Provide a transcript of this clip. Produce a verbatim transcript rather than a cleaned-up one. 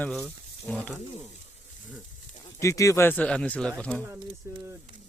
বাৰু মহতো কি কি পাইছে আনিছিলে প্ৰথম? আনিছো।